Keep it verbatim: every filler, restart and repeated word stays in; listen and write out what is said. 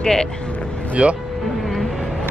Get. Yeah? Mm-hmm.